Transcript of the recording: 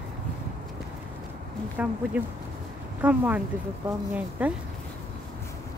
Мы там будем команды выполнять, да?